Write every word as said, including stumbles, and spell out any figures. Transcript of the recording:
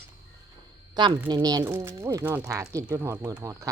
กำแน่นๆโอ้ยนอนถากินจนหอดมืดหอดค่ำ.